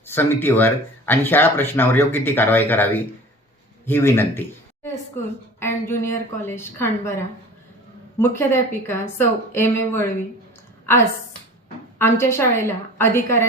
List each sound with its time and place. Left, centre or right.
0.0 s speech: centre
8.2 s speech: centre
11.9 s speech: centre